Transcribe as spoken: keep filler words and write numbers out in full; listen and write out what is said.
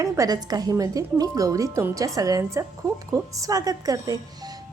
आणि बरंच काहीमध्ये मी गौरी तुमच्या सगळ्यांचं खूप खूप स्वागत करते.